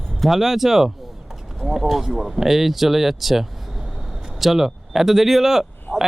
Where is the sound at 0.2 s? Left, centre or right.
Centre.